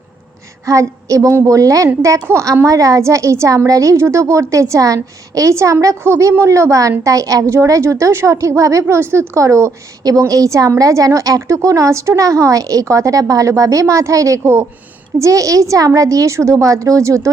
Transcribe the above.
এবং বললেন, দেখো, আমার রাজা এই চামড়ারই জুতো পরতে চান। এই চামড়া খুবই মূল্যবান, তাই একজোড়া জুতো সঠিকভাবে প্রস্তুত করো এবং এই চামড়া যেন একটুকু নষ্ট না হয়। এই কথাটা ভালোভাবে মাথায় রেখো যে এই চামড়া দিয়ে শুধুমাত্র জুতো।